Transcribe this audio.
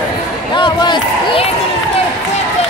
That was Anthony's got a flip.